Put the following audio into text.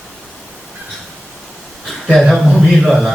แต่ถ้าบ่มีร้อยละ